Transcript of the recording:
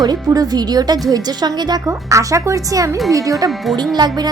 করে পুরো ভিডিওটা ধৈর্যের সঙ্গে দেখো। আশা করছি আমি ভিডিওটা বোরিং লাগবে না।